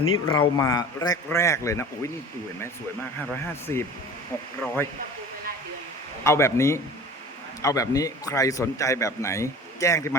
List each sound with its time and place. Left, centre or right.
0.0 s speech: left
0.3 s a man's voice: centre
3.7 s a man's voice: centre
6.2 s a man's voice: centre